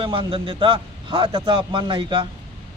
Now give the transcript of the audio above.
मानधन देता, हा त्याचा अपमान नाही का?